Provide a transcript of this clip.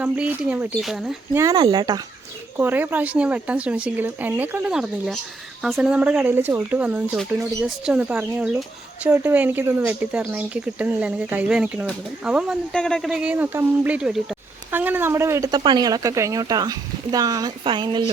Complete ഞാൻ വെട്ടിയിട്ടതാണ്. ഞാനല്ല കേട്ടോ, കുറേ പ്രാവശ്യം ഞാൻ വെട്ടാൻ ശ്രമിച്ചെങ്കിലും എന്നെ കൊണ്ട് നടന്നില്ല. അവസാനം നമ്മുടെ കടയിൽ ചോട്ടു വന്നതും ചോട്ടുവിനോട് ജസ്റ്റ് ഒന്ന് പറഞ്ഞേ ഉള്ളൂ, ചോട്ടു എനിക്കിതൊന്ന് വെട്ടിത്തരണം, എനിക്ക് കിട്ടുന്നില്ല, എനിക്ക് കൈ വേദനിക്കണ പറഞ്ഞത്. അവൻ വന്നിട്ട് കിടക്കിടയ്ക്ക് കംപ്ലീറ്റ് വെട്ടിട്ടോ. അങ്ങനെ നമ്മുടെ വീട്ടിലത്തെ പണികളൊക്കെ കഴിഞ്ഞു കേട്ടോ. ഇതാണ് ഫൈനൽ.